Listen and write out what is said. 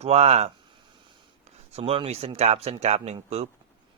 ว่า สมมติมันมีเส้นกราฟเส้นกราฟหนึ่งปุ๊บ